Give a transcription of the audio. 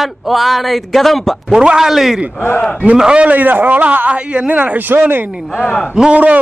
Oo aanay gadanba. War waxaa la yidhi nimcoolayda xoolaha ah iyo ninaan xishoonaynin nuurow.